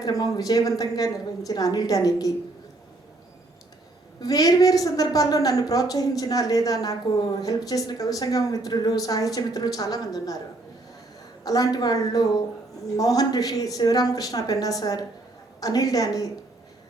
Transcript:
కార్యక్రమం విజయవంతంగా నిర్వహించిన అనిల్ డానీకి, వేర్వేరు సందర్భాల్లో నన్ను ప్రోత్సహించిన లేదా నాకు హెల్ప్ చేసిన కవి సంఘం మిత్రులు, సాహిత్య మిత్రులు చాలామంది ఉన్నారు. అలాంటి వాళ్ళు మోహన్ ఋషి, శివరామకృష్ణ పెన్నా సార్, అనిల్ డానీ.